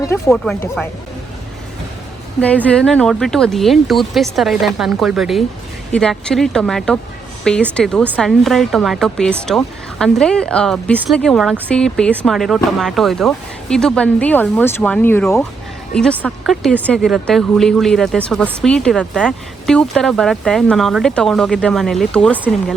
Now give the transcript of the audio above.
425. Guys, ಇದನ್ನು ನೋಡಿಬಿಟ್ಟು ಅದು ಏನು ಟೂತ್ಪೇಸ್ಟ್ ಥರ ಇದೆ ಅಂತ ಅಂದ್ಕೊಳ್ಬೇಡಿ. ಇದು actually tomato paste. ಇದು ಸನ್ dry tomato paste. ಅಂದರೆ ಬಿಸಿಲಿಗೆ ಒಣಗಿಸಿ ಪೇಸ್ಟ್ ಮಾಡಿರೋ ಟೊಮ್ಯಾಟೊ ಇದು. ಇದು ಬಂದು ಆಲ್ಮೋಸ್ಟ್ 1 ಯೂರೋ. ಇದು ಸಖತ್ ಟೇಸ್ಟಿಯಾಗಿರುತ್ತೆ. ಹುಳಿ ಹುಳಿ ಇರುತ್ತೆ, ಸ್ವಲ್ಪ ಸ್ವೀಟ್ ಇರುತ್ತೆ, ಟ್ಯೂಬ್ ಥರ ಬರುತ್ತೆ. ನಾನು ಆಲ್ರೆಡಿ ತೊಗೊಂಡೋಗಿದ್ದೆ ಮನೇಲಿ, ತೋರಿಸ್ತೀನಿ ನಿಮಗೆಲ್ಲ.